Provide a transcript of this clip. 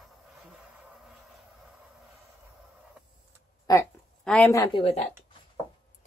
All right, I am happy with that.